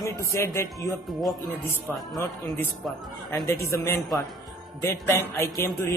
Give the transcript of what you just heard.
Me to say that you have to walk in this path, not in this path, and that is the main path. That time I came to